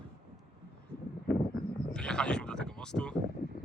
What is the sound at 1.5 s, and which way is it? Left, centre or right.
Speech, centre.